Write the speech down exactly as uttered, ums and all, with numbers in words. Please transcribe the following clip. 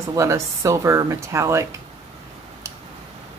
A lot of silver metallic.